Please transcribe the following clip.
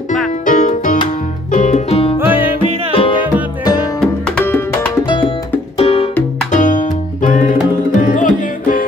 Va. Oye, mira, llévatela. Oye,